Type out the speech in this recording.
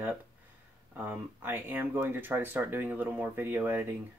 Up. I am going to try to start doing a little more video editing.